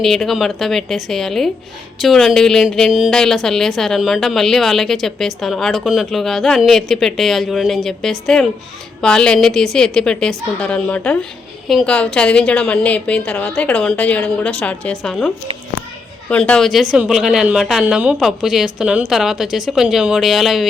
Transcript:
నీట్గా మడత పెట్టేసేయాలి. చూడండి, వీళ్ళు ఇంటి నిండా ఇలా చల్లేసారనమాట. మళ్ళీ వాళ్ళకే చెప్పేస్తాను, ఆడుకున్నట్లు కాదు, అన్నీ ఎత్తి పెట్టేయాలి చూడండి నేను చెప్పేస్తే వాళ్ళు అన్నీ తీసి ఎత్తి పెట్టేసుకుంటారనమాట. ఇంకా చదివించడం అన్నీ అయిపోయిన తర్వాత ఇక్కడ వంట చేయడం కూడా స్టార్ట్ చేశాను. వంట వచ్చేసి సింపుల్గానే అనమాట. అన్నము పప్పు చేస్తున్నాను. తర్వాత వచ్చేసి కొంచెం వడియాలు అవి.